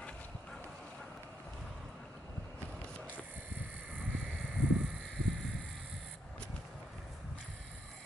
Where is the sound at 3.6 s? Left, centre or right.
Centre.